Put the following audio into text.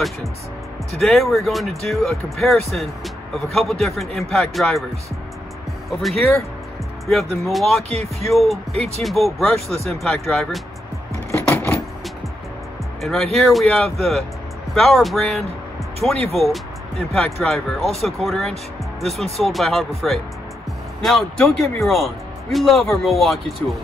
Today we're going to do a comparison of a couple different impact drivers. Over here, we have the Milwaukee Fuel 18 volt brushless impact driver. And right here we have the Bauer brand 20 volt impact driver, also quarter inch. This one's sold by Harbor Freight. Now, don't get me wrong, we love our Milwaukee tools.